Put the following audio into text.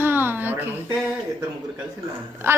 ఎవరైనా ఉంటే ఇద్దరు ముగ్గురు కలిసి వెళ్ళాం.